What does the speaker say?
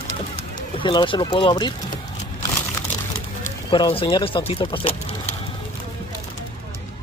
Dejen a ver si lo puedo abrir para enseñarles tantito el pastel.